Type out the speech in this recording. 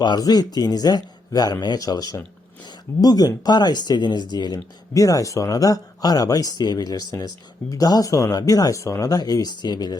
Arzu ettiğinize vermeye çalışın. Bugün para istediniz diyelim. Bir ay sonra da araba isteyebilirsiniz. Daha sonra bir ay sonra da ev isteyebilirsiniz.